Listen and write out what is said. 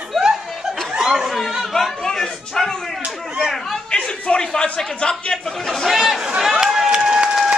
But God is channeling through them. Isn't 45 seconds up yet, for goodness sake? Yes!